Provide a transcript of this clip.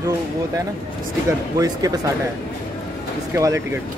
जो वो होता है ना स्टिकर, वो इसके पे साटा है, इसके वाले टिकट।